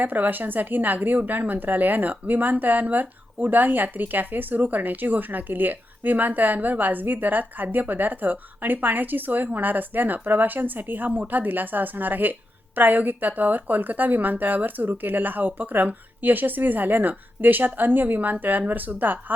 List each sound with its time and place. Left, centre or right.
0.0 s a woman's voice: right